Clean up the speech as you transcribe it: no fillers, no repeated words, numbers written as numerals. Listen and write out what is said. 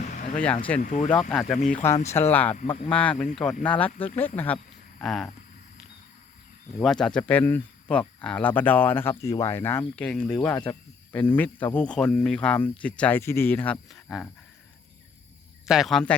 ก็อย่างเช่นบูลด็อกอาจจะมีความฉลาดมาก ๆ เป็นกดน่ารักเล็กๆนะครับ หรือว่าจะเป็นพวกลาบราดอร์นะครับที่ว่ายน้ำเก่ง หรือว่าอาจจะเป็นมิตรต่อผู้คนมีความจิตใจที่ดีนะครับ แต่ความแตก